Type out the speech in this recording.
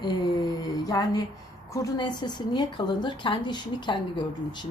Yani kurdun ensesi niye kalındır? Kendi işini kendi gördüğün için.